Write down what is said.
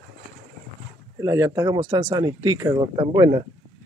La llanta como están sanitica, tan buena.